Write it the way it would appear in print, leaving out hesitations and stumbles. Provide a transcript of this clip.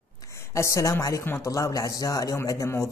السلام عليكم الطلاب الأعزاء، اليوم عندنا موضوع.